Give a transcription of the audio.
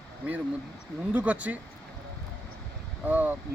మీరు ముందుకొచ్చి.